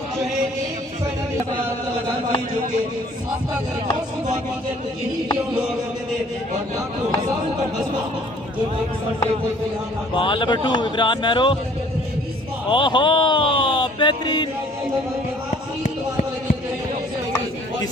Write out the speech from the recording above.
Ball number 2 Imran Mehro. ओहो बेहतरीन।